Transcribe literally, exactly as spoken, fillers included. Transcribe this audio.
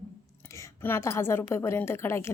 पण आता हजार रुपयेपर्यंत खडा केला.